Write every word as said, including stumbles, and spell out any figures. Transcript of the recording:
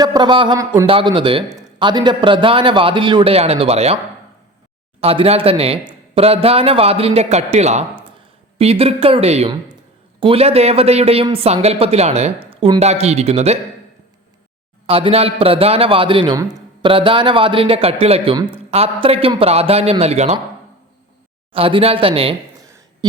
പ്രവാഹം ഉണ്ടാകുന്നത് അതിന്റെ പ്രധാന വാതിലിലൂടെയാണെന്ന് പറയാം. അതിനാൽ തന്നെ പ്രധാന വാതിലിന്റെ കട്ടിള പിതൃക്കളുടെയും കുലദേവതയുടെയും സങ്കല്പത്തിലാണ് ഉണ്ടാക്കിയിരിക്കുന്നത്. അതിനാൽ പ്രധാന വാതിലിനും പ്രധാന വാതിലിന്റെ കട്ടിളയ്ക്കും അത്രയ്ക്കും പ്രാധാന്യം നൽകണം. അതിനാൽ തന്നെ.